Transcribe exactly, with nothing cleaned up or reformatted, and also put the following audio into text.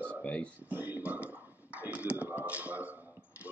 Spacious. I used like I used this a lot last time.